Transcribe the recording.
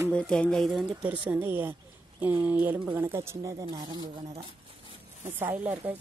தெரிஞ்ச இது வந்து பெருசு வந்து எலும்பு கணக்காக, சின்னது நரம்பு கணக்காக. சைடில் இருக்க.